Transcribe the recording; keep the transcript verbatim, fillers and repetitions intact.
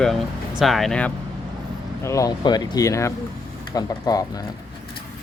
องสายนะครับ แล้วลองเปิดอีกทีนะครับ ก่อนประกอบนะครับ